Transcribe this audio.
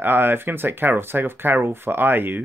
If you're going to take Carroll, take off Carroll for Ayew.